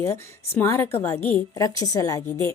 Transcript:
ಸ್ಮಾರಕವಾಗಿ ರಕ್ಷಿಸಲಾಗಿದೆ.